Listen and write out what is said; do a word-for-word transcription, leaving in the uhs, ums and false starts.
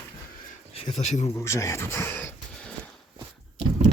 Świeca się długo grzeje tutaj.